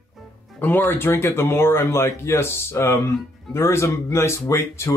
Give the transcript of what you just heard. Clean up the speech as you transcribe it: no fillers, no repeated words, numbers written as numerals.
The more I drink it, the more I'm like, yes, there is a nice weight to